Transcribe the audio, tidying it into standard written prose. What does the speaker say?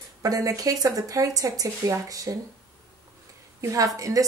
But in the case of the peritectic reaction, you have, in this